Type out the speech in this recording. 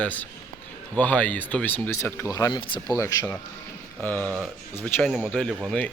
S. Вага її 180 кг, це полегшена. Звичайні моделі вони.